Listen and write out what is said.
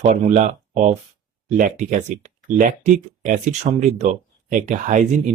Formula of lactic acid. Lactic acid সমৃদ্ধ একটা hygiene.